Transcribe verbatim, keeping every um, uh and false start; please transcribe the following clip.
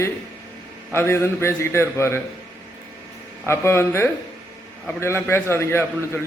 அது இதுன்னு பேசிக்கிட்டே இருப்பார். அப்போ வந்து அப்படியெல்லாம் பேசாதீங்க அப்படின்னு சொல்லி.